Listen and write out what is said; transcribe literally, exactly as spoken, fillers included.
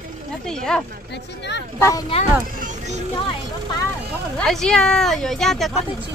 Nhớ gì à? Ai gì à, rồi ra cho có.